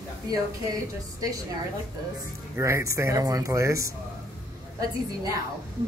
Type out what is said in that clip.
Be okay just stationary like this. Right, staying in one place. That's easy now.